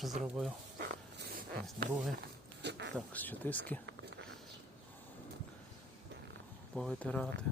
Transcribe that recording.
Зробив. Ось другий. Так, ще тиски повитирати.